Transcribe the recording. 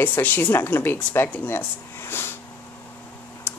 So she's not going to be expecting this.